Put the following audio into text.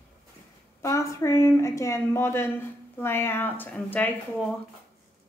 Bathroom, again, modern layout and decor.